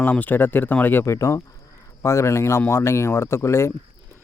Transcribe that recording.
நம்ம ஸ்ட்ரைட்டாக தீர்த்தமலைக்கே போயிட்டோம். பார்க்குறோம் இல்லைங்களா, மார்னிங் வரத்துக்குள்ளே.